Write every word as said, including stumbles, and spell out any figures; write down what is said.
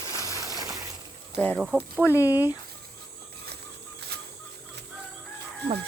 Pero hopefully, mag